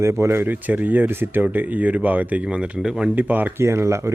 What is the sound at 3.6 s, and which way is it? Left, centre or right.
Speech, right.